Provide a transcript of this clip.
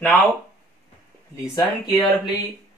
Now listen carefully.